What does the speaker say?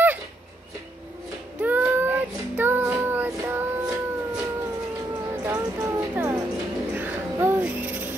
Do, do, do, do, do, do. Oh.